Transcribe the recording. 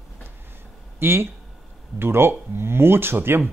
Y duró mucho tiempo.